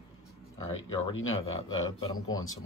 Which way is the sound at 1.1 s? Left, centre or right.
Left.